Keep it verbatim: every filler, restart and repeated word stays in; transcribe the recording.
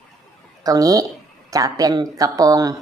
ตรงนี้จะเป็นกระโปรง